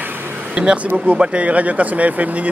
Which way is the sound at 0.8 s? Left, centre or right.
Right.